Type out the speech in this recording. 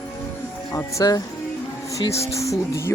А це Fast Food.